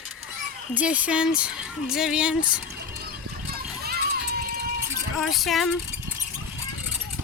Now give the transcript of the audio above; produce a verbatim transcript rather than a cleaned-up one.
dziesięć, dziewięć, osiem.